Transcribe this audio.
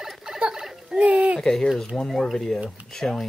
Okay, here's one more video showing.